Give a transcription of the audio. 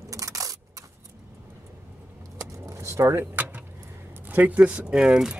To start it, take this and